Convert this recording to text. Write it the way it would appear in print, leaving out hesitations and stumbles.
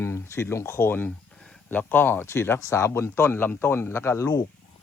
ฉีดลงโคน แล้วก็ฉีดรักษาบนต้นลำต้นแล้วก็ลูก